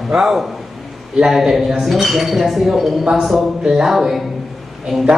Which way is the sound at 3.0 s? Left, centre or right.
Centre.